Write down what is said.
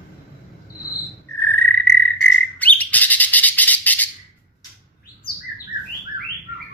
(no speech)